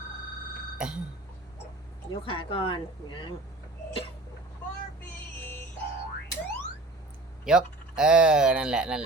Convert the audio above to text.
ยกขาก่อนยัง ยก เออ นั่นแหละ นั่นแหละ.